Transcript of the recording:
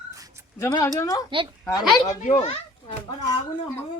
જમે આવજો નો. હેડ. હારું, આવજો. અને આવું ને.